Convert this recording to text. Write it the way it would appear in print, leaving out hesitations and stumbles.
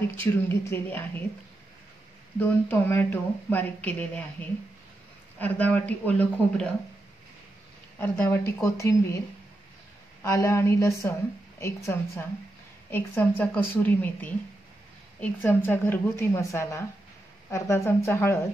चिरून घेतलेले आहेत. 2 टोमॅटो बारीक केलेले आहे. अर्धा वाटी ओलं खोबरं, अर्धा वाटी कोथिंबीर, आलं आणि लसण 1 चमचा, 1 चमचा कसुरी मेथी, 1 चमचा घरगुती मसाला, अर्धा चमचा हळद.